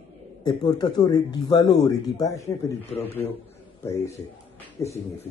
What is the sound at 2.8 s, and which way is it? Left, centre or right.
Speech, left.